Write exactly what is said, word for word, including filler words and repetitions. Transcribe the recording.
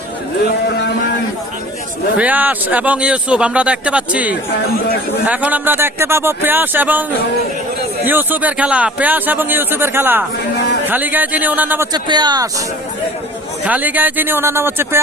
পেয়াস এবং ইউসুফ আমরা দেখতে পাচ্ছি। এখন আমরা দেখতে পাবো পেয়াস এবং ইউসুফের খেলা, পেয়াস এবং ইউসুফের খেলা। খালি গায়ে যিনি, ওনার নাম হচ্ছে পেয়াস। খালি গায়ে যিনি, ওনার নাম হচ্ছে পেয়াস।